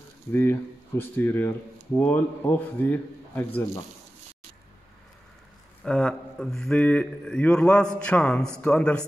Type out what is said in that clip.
the posterior wall of the axilla. Your last chance to understand.